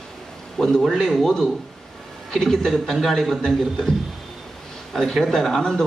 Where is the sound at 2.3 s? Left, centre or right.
Centre.